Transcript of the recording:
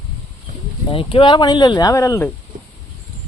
എനിക്ക് വേറെ പണിയില്ലല്ലോ, ഞാൻ വരലുണ്ട്.